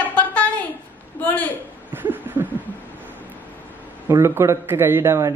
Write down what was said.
അപ്പുറത്താണ് ബോള്. ഉള്ളിക്കൂടൊക്കെ കൈയിടാൻ വേണ്ടി.